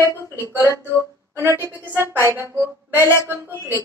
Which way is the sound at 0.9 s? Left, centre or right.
Left.